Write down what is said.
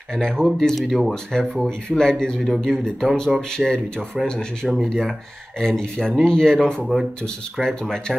And I hope this video was helpful. If you like this video, give it a thumbs up, share it with your friends on social media. And if you are new here, don't forget to subscribe to my channel.